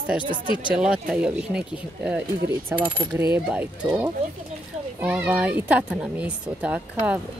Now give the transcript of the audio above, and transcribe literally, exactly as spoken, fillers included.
Što se tiče lota i ovih nekih e, igrica, ovako greba i to. Ovaj, i tata nam je isto takav.